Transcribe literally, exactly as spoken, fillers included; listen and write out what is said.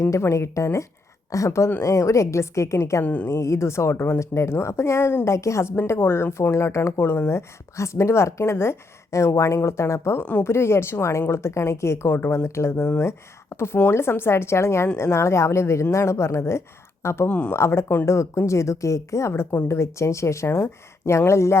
പണി കിട്ടാൻ. അപ്പം ഒരു എഗ്ലെസ് കേക്ക് എനിക്ക് അന്ന് ഈ ദിവസം ഓർഡർ വന്നിട്ടുണ്ടായിരുന്നു. അപ്പോൾ ഞാനത് ഉണ്ടാക്കി. ഹസ്ബൻഡിന്റെ കോൾ ഫോണിലോട്ടാണ് കോൾ വന്നത്. ഹസ്ബൻഡ് വർക്ക് ചെയ്യണത് വാണിയംകുളത്താണ്. അപ്പോൾ മൂപ്പര് വിചാരിച്ചു വാണിയംകുളത്തേക്കാണ് ഈ കേക്ക് ഓർഡർ വന്നിട്ടുള്ളതെന്ന്. അപ്പോൾ ഫോണിൽ സംസാരിച്ചാൽ ഞാൻ നാളെ രാവിലെ വരുന്നതാണ് പറഞ്ഞത്. അപ്പം അവിടെ കൊണ്ട് വെക്കും ചെയ്തു കേക്ക്. അവിടെ കൊണ്ട് വെച്ചതിന് ശേഷമാണ് ഞങ്ങളെല്ലാവരും.